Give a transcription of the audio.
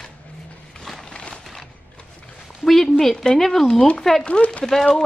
We admit they never look that good, but they always